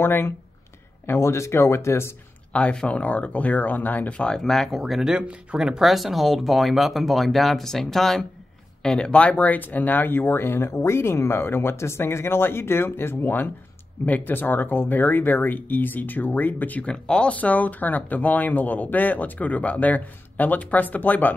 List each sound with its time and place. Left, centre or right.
0.0 s speech: left
2.5 s speech: centre
4.4 s speech: centre; by 16.8 s left
16.8 s speech: centre